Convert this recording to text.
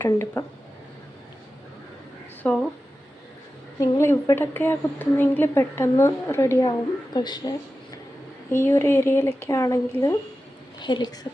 ഇപ്പം. സോ നിങ്ങൾ ഇവിടൊക്കെയാണ് കുത്തുന്നതെങ്കിൽ പെട്ടെന്ന് റെഡിയാവും. പക്ഷേ ഈ ഒരു ഏരിയയിലൊക്കെ ആണെങ്കിൽ ഹെലിക്സ്.